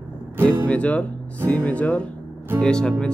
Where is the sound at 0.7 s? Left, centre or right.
Centre.